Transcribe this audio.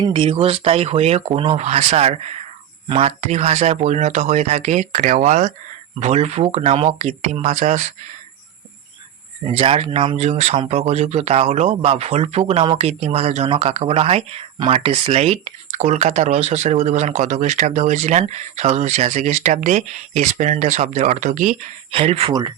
দীর্ঘস্থায়ী হয়ে কোনো ভাষার মাতৃভাষায় পরিণত হয়ে থাকে। ক্রেওয়াল। ভোলপুক নামক কৃত্রিম ভাষা যার নাম সম্পর্কযুক্ত তা হলো বা ভোলপুক নামক কৃত্রিম ভাষার জনক কাকে বলা হয়? Martin Slade. Kolkata royal সোসাইটির অধিবেশন কত খ্রিস্টাব্দে হয়েছিলেন? 1786 খ্রিস্টাব্দে। এসপেরান্তো শব্দের অর্থ কি? হেল্পফুল।